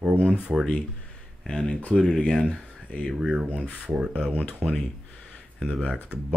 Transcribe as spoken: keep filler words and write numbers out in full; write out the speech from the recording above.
or one forty, and included again a rear one four, uh, one twenty in the back of the box.